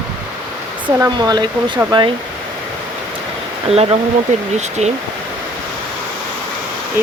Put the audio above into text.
আসসালামু আলাইকুম সবাই। আল্লাহর রহমতের বৃষ্টি।